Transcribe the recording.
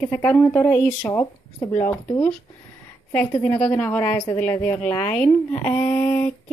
Και θα κάνουν τώρα e-shop στο blog τους. Θα έχετε δυνατότητα να αγοράζετε δηλαδή online. Και